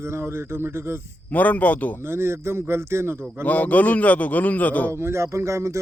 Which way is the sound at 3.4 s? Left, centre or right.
Left.